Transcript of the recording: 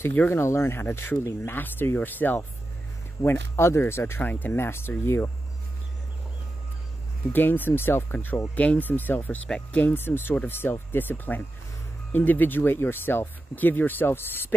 So you're going to learn how to truly master yourself when others are trying to master you. Gain some self-control, gain some self-respect, gain some sort of self-discipline. Individuate yourself, give yourself space.